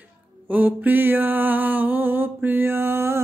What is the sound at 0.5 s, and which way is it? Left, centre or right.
Music, right.